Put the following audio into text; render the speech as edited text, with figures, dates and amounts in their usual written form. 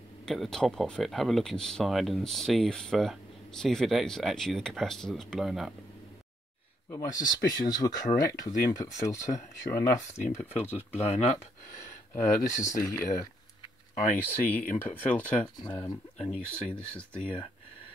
Get the top off it, have a look inside and see if it is actually the capacitor that's blown up. Well, my suspicions were correct with the input filter. Sure enough, the input filter's blown up. This is the IEC input filter, and you see this is the